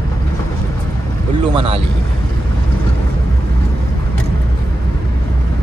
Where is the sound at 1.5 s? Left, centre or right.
Centre.